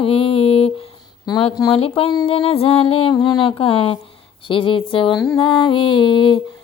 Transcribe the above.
मखमली पैंजण झाले म्हणून काय शिरीच वंदावी.